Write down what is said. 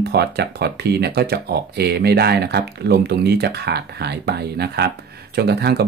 Port จากพอร์ต P เนี่ยก็จะออก A ไม่ได้นะครับ ลมตรงนี้จะขาดหายไปนะครับ จนกระทั่งกระ